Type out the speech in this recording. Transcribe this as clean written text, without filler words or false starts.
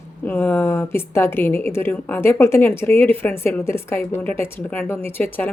പിസ്ത green. ഇതൊരു അതേപോലെ തന്നെയാണ്, ചെറിയ ഡിഫറൻസേ ഉള്ളൂ. ഇതൊരു സ്കൈ ബ്ലൂവിന്റെ ടച്ച് ഉണ്ട്. രണ്ടും ഒന്നിച്ച് വെച്ചാൽ.